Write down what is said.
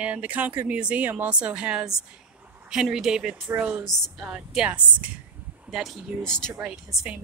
And the Concord Museum also has Henry David Thoreau's desk that he used to write his famous